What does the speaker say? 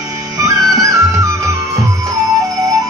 (no speech)